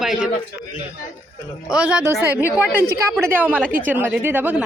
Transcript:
पाहिजे. ओ जाधव साहेब, ही कॉटनची कापड द्यावं मला किचन मध्ये. दिदा बघ ना.